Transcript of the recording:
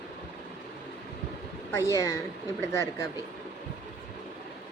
பையன் இப்படி தான் இருக்கா அப்படி.